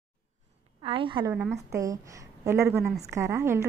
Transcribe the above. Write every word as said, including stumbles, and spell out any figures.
Hi, hello, ನಮಸ್ತೆ ಎಲ್ಲರಿಗೂ ನಮಸ್ಕಾರ. ಎಲ್ಲರೂ.